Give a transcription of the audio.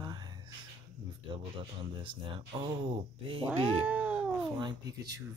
Nice. We've doubled up on this now. Oh, baby. Wow. Flying Pikachu.